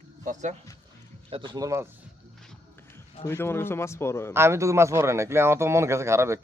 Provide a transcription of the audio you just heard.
আচ্ছা, এত সুন্দর মাছ। তুমি তো মনে করছো মাছ পড়ো। আমি তোকে মাছ পড়ে না, কিন্তু আমার তো মন গেছে খারাপ।